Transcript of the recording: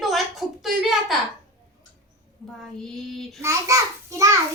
डोळ्यात खुपतोय बी आता बाई. नाही तर तिला.